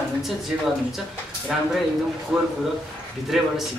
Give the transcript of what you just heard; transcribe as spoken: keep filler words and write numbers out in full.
गर्नुहुन्छ, जे गर्नुहुन्छ राम्रै एकदम कोर कुरो भित्रैबाट सिक।